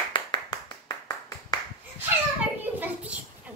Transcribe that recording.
Hello everybody.